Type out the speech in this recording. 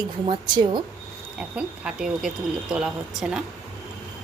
ঘুমাচ্ছে ও এখন, খাটে ওকে তোলা হচ্ছে না।